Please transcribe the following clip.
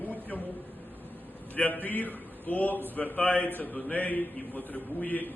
Майбутньому для тих, хто звертається до неї і потребує.